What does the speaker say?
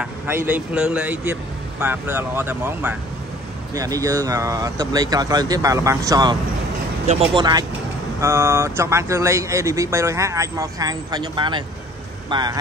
ហើយលេងភ្លើងលេងអីទៀតបាទភ្លើងល្អតែហ្មងបាទនេះអានេះយើងទឹកលេងក្រោយៗទៀតបាទលបាំងខ្យល់យកបងប្អូនអាចចង់បានគ្រឿងលេង ADV 350អាចមកខាងខ្ញុំបានដែរបាទ។